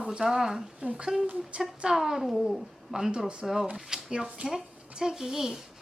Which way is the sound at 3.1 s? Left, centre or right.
Right.